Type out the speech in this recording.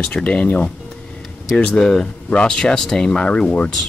Mr. Daniel. Here's the Ross Chastain, My Rewards.